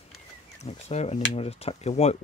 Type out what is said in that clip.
Like so, and then you'll just tuck your white